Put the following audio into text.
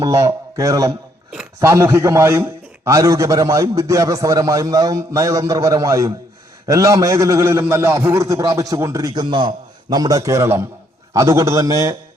കേരളം സാമൂഹികമായും ആരോഗ്യപരമായും വിദ്യാഭ്യാസപരമായും നയതന്ത്രപരമായും എല്ലാ മേഖലകളിലും നല്ല അഭിവൃദ്ധി പ്രാപിച്ചുകൊണ്ടിരിക്കുന്ന നമ്മുടെ കേരളം. അതുകൊണ്ട് തന്നെ.